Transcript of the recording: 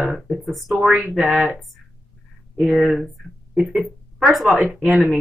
It's a story that is, first of all, it's animated.